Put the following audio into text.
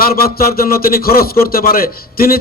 তার বাচ্চার জন্য তিনি খরচ করতে পারে। তিনি।